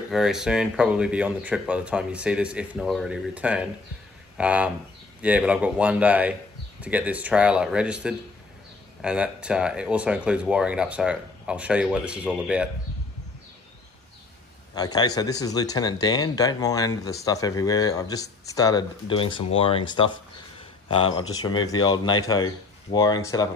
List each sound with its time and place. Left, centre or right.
0.1 s speech: centre
14.8 s speech: centre
21.3 s speech: centre